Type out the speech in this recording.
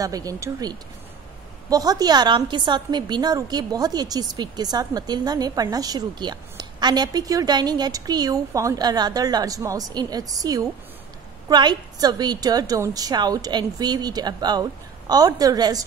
Began to read. बहुत ही आराम के साथ में, बिना रुके, बहुत ही अच्छी स्पीड के साथ मतिल्दा ने पढ़ना शुरू किया। An epicure dining at Crewe found a rather large mouse in its stew. Cried the waiter, "Don't shout and wave it about, or the rest